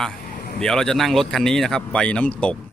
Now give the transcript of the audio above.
เดี๋ยวเราจะนั่งรถคันนี้นะครับ ไปน้ำตก